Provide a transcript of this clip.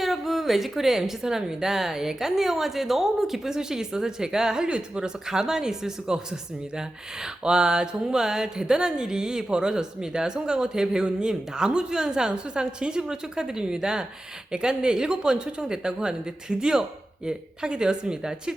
여러분, 매직코리아 MC 선아입니다. 예, 깐느 영화제 너무 기쁜 소식이 있어서 제가 한류 유튜버로서 가만히 있을 수가 없었습니다. 와, 정말 대단한 일이 벌어졌습니다. 송강호 대배우님 남우주연상 수상 진심으로 축하드립니다. 예, 깐느 7번 초청됐다고 하는데 드디어 타게 되었습니다.